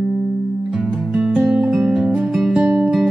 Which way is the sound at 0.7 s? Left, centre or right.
Centre.